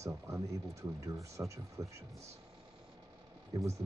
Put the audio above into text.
Unable to endure such afflictions. It was the